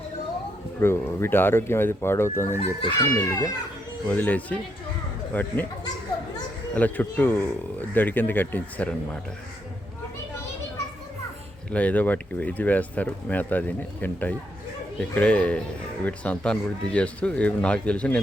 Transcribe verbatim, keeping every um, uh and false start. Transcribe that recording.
ఇప్పుడు వీటి ఆరోగ్యం అది పాడవుతుందని చెప్పేసి మెల్లిగా వదిలేసి వాటిని అలా చుట్టూ దడి కింద కట్టించారనమాట. ఇలా ఏదో వాటికి ఇది వేస్తారు, మేత అదిని తింటాయి. ఇక్కడే వీటి సంతాన వృద్ధి చేస్తూ నాకు తెలిసి నేను.